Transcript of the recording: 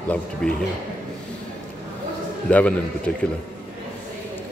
Love to be here. Devon in particular.